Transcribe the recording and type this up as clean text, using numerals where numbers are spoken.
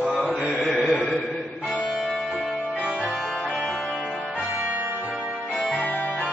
하네.